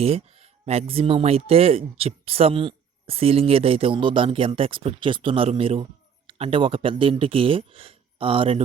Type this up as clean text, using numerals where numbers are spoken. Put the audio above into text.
Maximum అయితే gypsum ceiling ఏదైతే ఉందో దానికి ఎంత ఎక్స్పెక్ట్ చేస్తున్నారు మీరు? అంటే ఒక పెద్ద ఇంటికి 2.